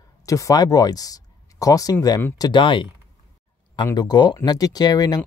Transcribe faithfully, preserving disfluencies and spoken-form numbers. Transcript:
to fibroids, causing them to die. Ang dugo nagki-carry ng